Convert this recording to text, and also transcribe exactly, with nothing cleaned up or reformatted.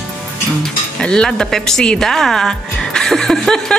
Mm. Ala, da Pepsi da.